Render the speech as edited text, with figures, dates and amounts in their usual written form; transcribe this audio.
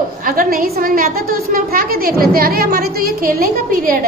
अगर नहीं समझ में आता तो उसमें उठा के देख लेते हैं, अरे हमारे तो ये खेलने का पीरियड है।